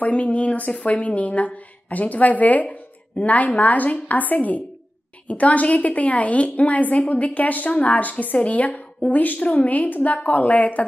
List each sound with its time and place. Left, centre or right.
0.0 s a woman's voice: left